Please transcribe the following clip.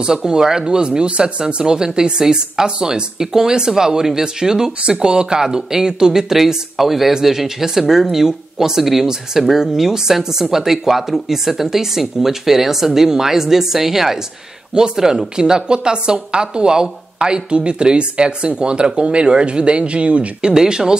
Acumular 2.796 ações. E com esse valor investido, se colocado em ITUB 3, ao invés de a gente receber 1.000, conseguiríamos receber 1.154,75, uma diferença de mais de R$ 100, mostrando que na cotação atual a ITUB 3 é que se encontra com o melhor dividend yield. E deixa nos